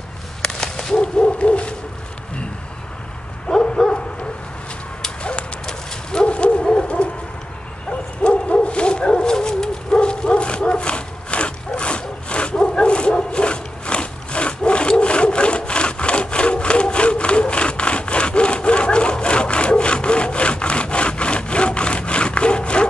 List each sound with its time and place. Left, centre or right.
0.4 s a sound: centre
0.9 s bow-wow: left
3.6 s bow-wow: left
6.2 s bow-wow: left
6.7 s bird: left
7.9 s bow-wow: left